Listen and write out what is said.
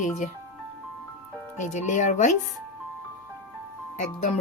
এই যে layer wise একদম।